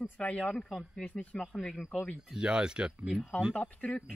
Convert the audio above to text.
2 Jahren konnten wir es nicht machen wegen Covid. Ja, es gab die Handabdrücke.